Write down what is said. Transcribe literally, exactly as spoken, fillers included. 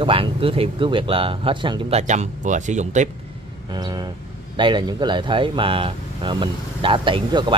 Các bạn cứ thì cứ việc là hết xăng chúng ta châm và sử dụng tiếp. À, đây là những cái lợi thế mà à, mình đã tiện cho các bạn.